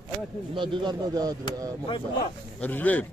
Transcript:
ما دي دارنا رجلين.